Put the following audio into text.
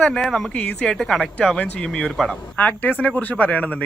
തന്നെ നമുക്ക് ഈസി ആയിട്ട് കണക്ട് ആവുകയും ചെയ്യും ഈ ഒരു പടം. ആക്ടേഴ്സിനെ കുറിച്ച് പറയുകയാണെന്നുണ്ടെങ്കിൽ